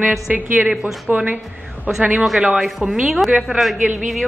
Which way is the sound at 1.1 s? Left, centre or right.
Right.